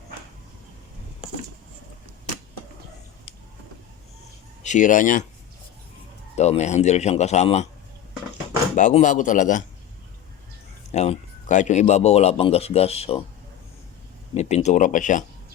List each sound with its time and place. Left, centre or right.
4.6 s speech: left
6.3 s speech: left
8.7 s speech: left
10.9 s speech: left
14.3 s speech: left